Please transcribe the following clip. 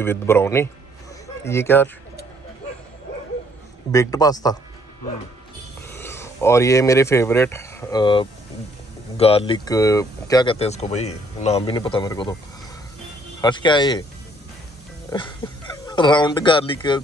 With brownie. ये क्या baked pasta. और ये मेरे फेवरेट गार्लिक, क्या कहते हैं इसको भाई, नाम भी नहीं पता मेरे को तो। हर्ष क्या है ये? Round garlic.